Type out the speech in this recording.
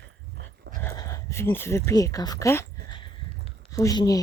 Więc wypiję kawkę. Później.